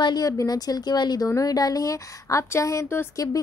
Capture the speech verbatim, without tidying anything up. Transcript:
वाली और बिना छिलके वाली दोनों ही डाले हैं। आप चाहें तो स्किप भी।